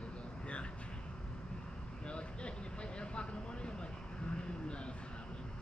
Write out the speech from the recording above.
Yeah. They're like, yeah, can you play 8 o'clock in the morning? I'm like, no, that's not happening.